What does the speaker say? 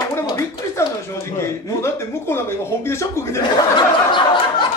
俺もびっくりしたのよ、正直。もうだって向こうなんか今本気でショック受けてる。